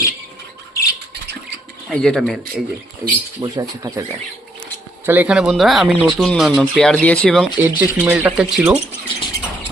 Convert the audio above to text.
এই যে এটা মেল, এই যে বসে আছে খাঁচার গায়ে। তাহলে এখানে বন্ধুরা আমি নতুন পেয়ার দিয়েছি এবং এর যে ফিমেলটাকে ছিল।